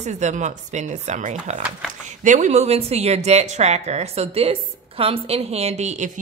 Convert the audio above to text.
This is the month spending summary. Hold on. Then we move into your debt tracker. So this comes in handy if